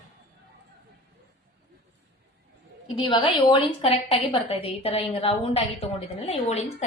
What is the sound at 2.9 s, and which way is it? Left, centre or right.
A woman's voice, left.